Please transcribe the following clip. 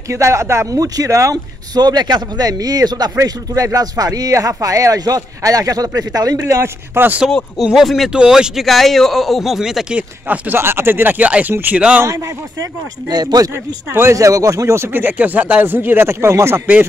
Aqui da Mutirão, sobre aqui essa pandemia, sobre a infraestrutura Evilásio Faria, Rafaela, Jota, aí a gestão da prefeita Além Brilhante, fala sobre o movimento hoje, diga aí o movimento aqui, as pessoas atendendo aqui a esse mutirão. Ai, mas você gosta, né, de me entrevistar, né? Pois é, eu gosto muito de você, porque aqui dá as indiretas aqui para o Massa P.